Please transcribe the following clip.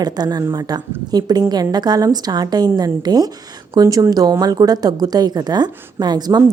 పెడతాను అనమాట. ఇప్పుడు ఇంక ఎండాకాలం స్టార్ట్ అయిందంటే కొంచెం దోమలు కూడా తగ్గుతాయి కదా. మ్యాక్సిమం.